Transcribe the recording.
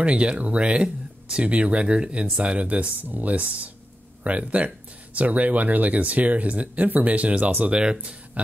We're going to get Ray to be rendered inside of this list right there. So Ray Wenderlich is here. His information is also there.